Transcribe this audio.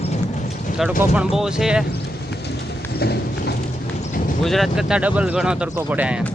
તડકો પણ બહુ છે, ગુજરાત કરતાં ડબલ ગણો તડકો પડે અહીંયા.